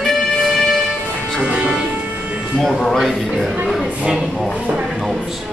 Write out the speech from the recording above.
So there's more variety there, more notes.